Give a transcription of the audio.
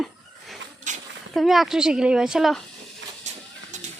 তুমি একটু শিখিলেই ভাই, চলো।